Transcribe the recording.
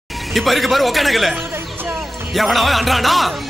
இப்ப இருக்கு பாரு ஒகேனக்கல். எவனவன் அன்றானா?